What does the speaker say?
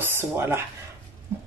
Voilà.